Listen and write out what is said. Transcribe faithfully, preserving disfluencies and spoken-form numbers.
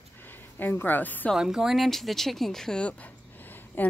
and gross. So I'm going into the chicken coop and